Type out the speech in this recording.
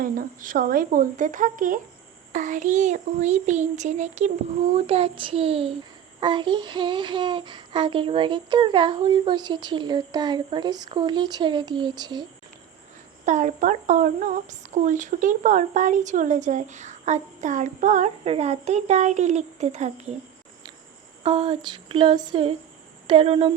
না। সবাই বলতে থাকে, আরে ওই বেঞ্চে নাকি ভূত আছে। আরে হ্যাঁ হ্যাঁ, আগের বারে তো রাহুল বসেছিল, তারপরে স্কুলই ছেড়ে দিয়েছে। তারপর অর্ণব স্কুল ছুটির পর বাড়ি চলে যায় আর তারপর রাতে ডায়েরি লিখতে থাকে। আজ ক্লাসে 13।